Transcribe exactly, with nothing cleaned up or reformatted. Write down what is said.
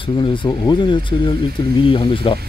출근해서 오전에 처리할 일들을 미리 한 것이다.